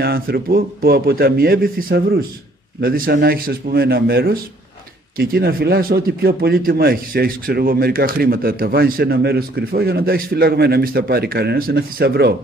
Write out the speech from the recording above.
Άνθρωπο που αποταμιεύει θησαυρούς. Δηλαδή σαν να έχεις, ας πούμε, ένα μέρος και εκεί να φυλάς ό,τι πιο πολύτιμο έχεις. Έχεις, ξέρω εγώ, μερικά χρήματα, τα βάζεις σε ένα μέρος κρυφό για να τα έχεις φυλαγμένα, μην στα πάρει κανένας, ένα θησαυρό.